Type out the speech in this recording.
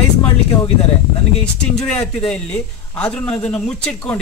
ಮಾಡ್ಲಿಕ್ಕೆ ಹೋಗಿದ್ದಾರೆ. ನನಗೆ ಇಷ್ಟು ಇಂಜುರಿ ಆಗ್ತಿದೆ ಇಲ್ಲಿ, ಆದ್ರೂ ನಾನು ಅದನ್ನು ಮುಚ್ಚಿಟ್ಕೊಂಡು.